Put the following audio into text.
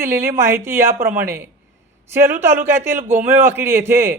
दिलेली माहिती याप्रमाणे. सेलू तालुक्यातील गोमेवाकडी येथे.